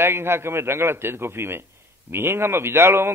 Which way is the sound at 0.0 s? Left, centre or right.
Right.